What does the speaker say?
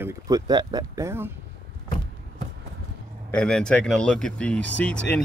And we can put that back down. And then taking a look at the seats in